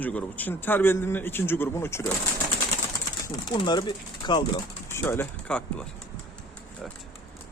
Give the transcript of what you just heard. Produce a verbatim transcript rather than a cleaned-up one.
Grubu. Şimdi terbiyelinin ikinci grubunu uçuruyorum. Şimdi bunları bir kaldıralım. Şöyle kalktılar. Evet.